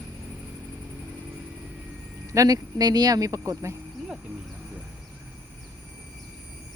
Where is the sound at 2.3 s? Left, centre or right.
Right.